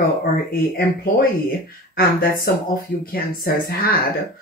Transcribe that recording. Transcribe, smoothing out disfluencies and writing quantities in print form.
Or a employee that some of you Cancers had.